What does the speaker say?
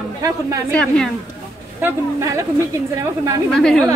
ถ้าคุณมาไม่ แซ่บแฮง ถ้าคุณมาแล้วคุณไม่กินแสดงว่าคุณมาไม่ มาไม่ถึง